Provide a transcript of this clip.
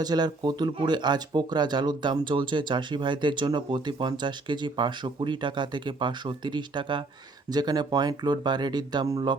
জেলার কোতুলপুরে আজ পোখরাজ আলুর দাম চলছে চাষি ভাইদের জন্য প্রতি 50 কেজি 520 টাকা থেকে 530 টাকা, যেখানে পয়েন্ট লোড বা রেডির দাম।